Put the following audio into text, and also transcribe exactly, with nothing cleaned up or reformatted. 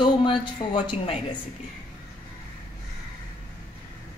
So much for watching my recipe.